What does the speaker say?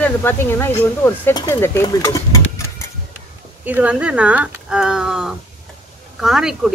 இது பார்த்தீங்கன்னா இது வந்து ஒரு செட்டு. இந்த டேபிள் டிஷ் இது வந்து நான் காரைக்குடி.